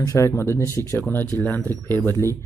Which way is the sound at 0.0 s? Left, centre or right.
Left.